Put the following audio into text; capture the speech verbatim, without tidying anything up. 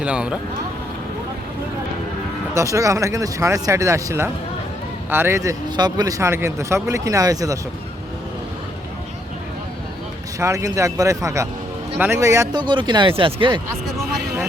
ছিলাম আমরা দর্শক, আমরা কিন্তু ষাঁড়ের সাইডে আসছিলাম। আর এই যে সবগুলি ষাঁড় কিন্তু সবগুলি কিনা হয়েছে দর্শক। ষাঁড় কিন্তু একবারে ফাঁকা। মানে ভাই, এত গরু কিনা হয়েছে আজকে? আজকে।